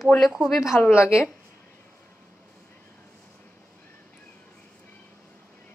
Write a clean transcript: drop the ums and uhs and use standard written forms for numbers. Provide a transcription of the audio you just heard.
পরলে খুবই ভালো লাগে।